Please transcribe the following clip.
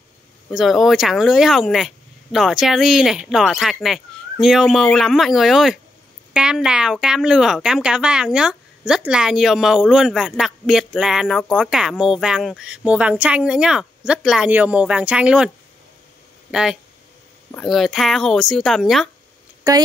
Rồi ôi, trắng lưỡi hồng này, đỏ cherry này, đỏ thạch này, nhiều màu lắm mọi người ơi. Cam đào, cam lửa, cam cá vàng nhá. Rất là nhiều màu luôn, và đặc biệt là nó có cả màu vàng chanh nữa nhá. Rất là nhiều màu vàng chanh luôn. Đây, mọi người tha hồ sưu tầm nhá. Cây.